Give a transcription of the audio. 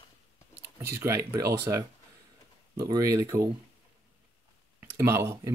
which is great, but it also looked really cool. It might